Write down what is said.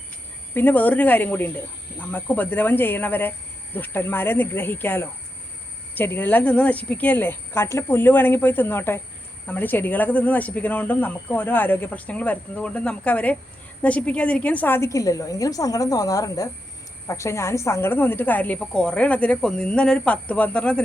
പിന്നെ വേറൊരു കാര്യം കൂടിയുണ്ട്. നമുക്ക് ഉപദ്രവം ചെയ്യണവരെ, ദുഷ്ടന്മാരെ നിഗ്രഹിക്കാമല്ലോ. ചെടികളെല്ലാം തിന്ന് നശിപ്പിക്കുകയല്ലേ. കാട്ടിലെ പുല്ല് വേണമെങ്കിൽ പോയി തിന്നോട്ടെ. നമ്മുടെ ചെടികളൊക്കെ തിന്ന് നശിപ്പിക്കണോണ്ടും നമുക്ക് ഓരോ ആരോഗ്യ പ്രശ്നങ്ങൾ വരുത്തുന്നത് കൊണ്ടും നമുക്കവരെ നശിപ്പിക്കാതിരിക്കാൻ സാധിക്കില്ലല്ലോ. എങ്കിലും സങ്കടം തോന്നാറുണ്ട്. പക്ഷേ ഞാൻ സങ്കടം തോന്നിയിട്ട് കാര്യമില്ല. ഇപ്പോൾ കുറേ എണ്ണത്തിനെ കൊന്നു. ഇന്ന് തന്നെ ഒരു 10-12.